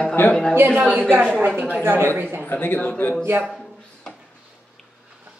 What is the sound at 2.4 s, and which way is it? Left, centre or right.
Speech, left.